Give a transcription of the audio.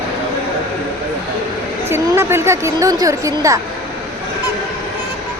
చిన్న పిల్క కింద ఉంచూరు కింద.